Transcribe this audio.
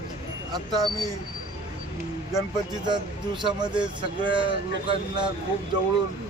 आता आम्ही गणपतीच्या दिवसामध्ये सगळ्या लोकांना खूप जवळून.